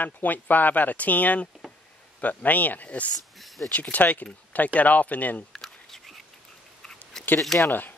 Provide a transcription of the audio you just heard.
9.5 out of 10. But man, it's that you can take and take that off and then get it down to